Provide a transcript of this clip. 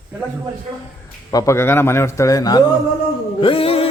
ಪಾಪ ಗಗನ ಮನೆ ಹೊಡ್ತಾಳೆ. ನಾನು.